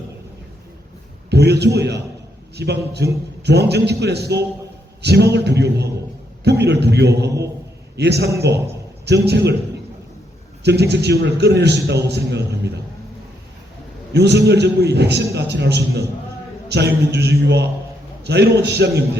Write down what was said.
보여주어야 중앙정치권에서도 지방을 두려워하고 구미를 두려워하고 예산과 정책적 지원을 끌어낼 수 있다고 생각을 합니다. 윤석열 정부의 핵심 가치를 할 수 있는 자유민주주의와 자유로운 시장경제.